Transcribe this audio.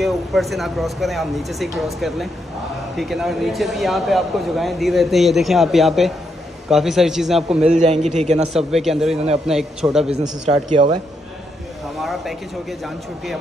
ऊपर से ना क्रॉस करें, आप नीचे से ही क्रॉस कर लें, ठीक है ना। और नीचे भी यहाँ पे आपको जगहें दी रहती हैं, ये देखें आप, यहाँ पे काफ़ी सारी चीज़ें आपको मिल जाएंगी, ठीक है ना। सबवे के अंदर इन्होंने अपना एक छोटा बिजनेस स्टार्ट किया हुआ है। हमारा पैकेज हो गया, जान छूटी।